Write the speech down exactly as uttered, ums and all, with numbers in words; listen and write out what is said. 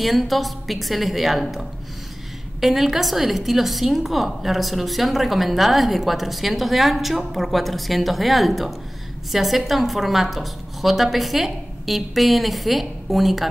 Píxeles de alto. En el caso del estilo cinco, la resolución recomendada es de cuatrocientos de ancho por cuatrocientos de alto. Se aceptan formatos J P G y P N G únicamente.